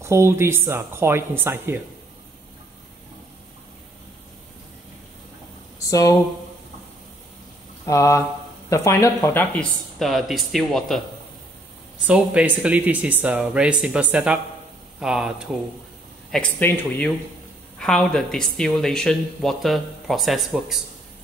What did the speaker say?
Cool this coil inside here. So the final product is the distilled water. So basically this is a very simple setup to explain to you how the distillation water process works.